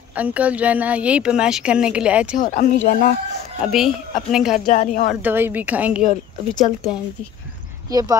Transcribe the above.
Uncle जो है ना यही पैमाइश करने के लिए आए थे और अम्मी जो है ना अभी अपने घर जा रही हैं और दवाई भी खाएंगी और अभी चलते हैं जी। ये।